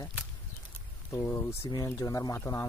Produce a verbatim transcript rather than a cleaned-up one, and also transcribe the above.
तो उसी में जोगेंद्र महतो नाम।